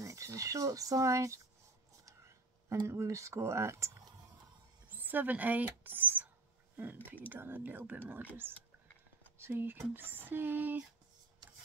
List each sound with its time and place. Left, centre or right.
0.0 s speech: right
2.9 s speech: right
4.8 s a sound: right
7.2 s speech: right